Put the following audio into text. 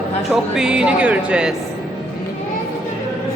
Çok büyüğünü göreceğiz.